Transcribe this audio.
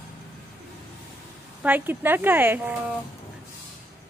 भाई, कितना का है?